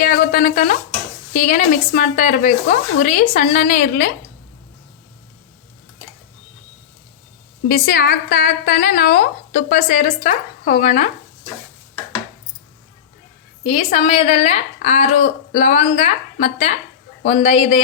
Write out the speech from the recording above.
ಆಗೋ ತನಕನೂ ಹೀಗೇನೆ ಮಿಕ್ಸ್ ಮಾಡ್ತಾ ಇರಬೇಕು. ಉರಿ ಸಣ್ಣನೇ ಇರಲಿ. ಬಿಸಿ ಆಗ್ತಾ ಆಗ್ತಾನೆ ನಾವು ತುಪ್ಪ ಸೇರಿಸ್ತಾ ಹೋಗೋಣ. ಈ ಸಮಯದಲ್ಲೇ 6 ಲವಂಗ ಮತ್ತು ಒಂದು 5.